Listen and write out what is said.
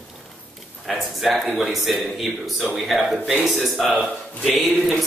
That's exactly what he said in Hebrew. So we have the basis of David himself.